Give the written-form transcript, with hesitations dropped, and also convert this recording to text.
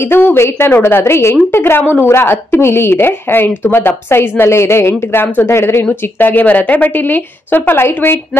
ಇದು ವೇಟ್ ನ ನೋಡೋದಾದ್ರೆ 8 ಗ್ರಾಮು 110 ಮಿಲಿ ಇದೆ. ಅಂಡ್ ತುಂಬಾ ದಪ್ಪ ಸೈಜ್ ನಲ್ಲೇ ಇದೆ. 8 ಗ್ರಾಮ್ಸ್ ಅಂತ ಹೇಳಿದ್ರೆ ಇನ್ನೂ ಚಿಕ್ಕದಾಗೆ ಬರುತ್ತೆ. ಬಟ್ ಇಲ್ಲಿ ಸ್ವಲ್ಪ ಲೈಟ್ ವೇಟ್.